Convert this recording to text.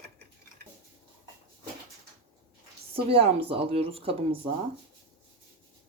Sıvı yağımızı alıyoruz kabımıza.